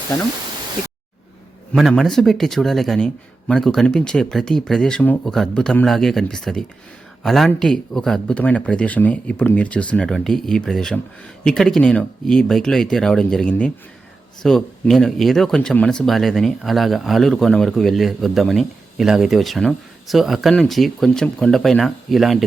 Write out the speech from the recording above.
మన మనసు పెట్టి చూడాలి కానీ మనకు కనిపించే ప్రతి ప్రదేశము ఒక అద్భుతంలాగే కనిపిస్తుంది. అలాంటి ఒక అద్భుతమైన ప్రదేశమే ఇప్పుడు మీరు చూస్తున్నటువంటి ఈ ప్రదేశం. ఇక్కడికి నేను ఈ బైక్లో అయితే రావడం జరిగింది. సో నేను ఏదో కొంచెం మనసు బాగాలేదని అలాగ ఆలూరు కోన వరకు వెళ్ళి వద్దామని ఇలాగైతే వచ్చినాను. సో అక్కడి నుంచి కొంచెం కొండపైన ఇలాంటి.